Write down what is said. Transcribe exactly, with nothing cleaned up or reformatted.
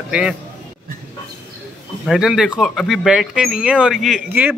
हैं भाईजान देखो अभी बैठे नहीं है और ये ये।